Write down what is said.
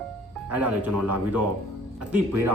အဲ့ဒါလေးကျွန်တော်လာပြီးတော့အသိပေးတာ။